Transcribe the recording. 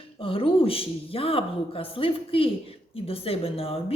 Груші, яблука, сливки і до себе на обід.